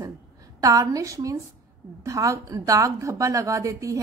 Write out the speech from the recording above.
Tarnish means दाग धब्बा लगा देती है।